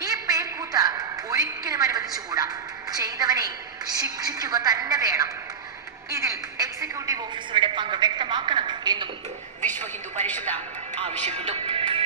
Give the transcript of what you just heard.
ഈ പേക്കൂത്ത് ഒരിക്കലും അനുവദിച്ചുകൂടാ. ചെയ്തവനെ ശിക്ഷിക്കുക തന്നെ വേണം. ഇതിൽ എക്സിക്യൂട്ടീവ് ഓഫീസറുടെ പങ്ക് വ്യക്തമാക്കണം എന്നും വിശ്വ ഹിന്ദു പരിഷത്ത് ആവശ്യപ്പെട്ടു.